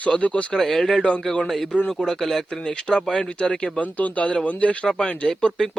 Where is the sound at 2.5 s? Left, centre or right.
Left.